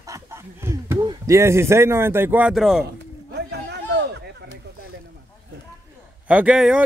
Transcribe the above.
16.94. Voy ganando. Es para recordarle nomás. Ok,